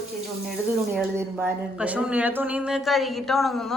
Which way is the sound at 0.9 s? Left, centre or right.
Centre.